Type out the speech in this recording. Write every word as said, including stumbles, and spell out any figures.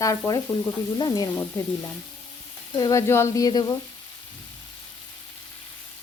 তারপরে ফুলকপিগুলো আমি এর মধ্যে দিলাম। তো এবার জল দিয়ে দেবো।